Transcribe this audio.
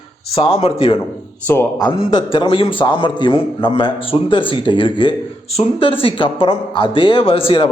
சாமர்த்தியம் வேணும். ஸோ அந்த திறமையும் சாமர்த்தியமும் நம்ம சுந்தர்சிகிட்ட இருக்குது. சுந்தர்சிக்கு அப்புறம் அதே வரிசையில்.